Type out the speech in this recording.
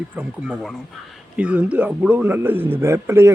From Kumbakonam. இது வந்து அவ்வளோ நல்லது. இந்த வேப்பிலையை.